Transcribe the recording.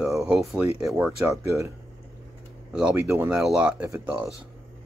So hopefully it works out good, because I'll be doing that a lot if it does.